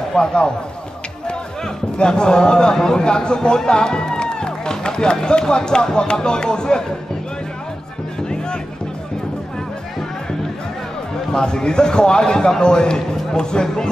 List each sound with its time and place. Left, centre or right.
0.2 s a man's voice: left
11.3 s a man's voice: left